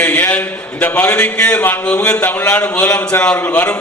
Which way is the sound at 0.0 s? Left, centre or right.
Centre.